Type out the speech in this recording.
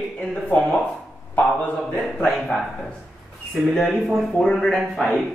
In the form of powers of their prime factors. Similarly, for 405,